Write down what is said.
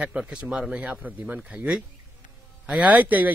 Hectare khe se ma rwnai aphuru demand khaiwi. Hai hai tei.